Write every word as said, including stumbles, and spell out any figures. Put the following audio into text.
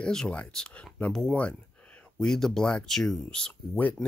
Israelites. Number one, we the black Jews witness.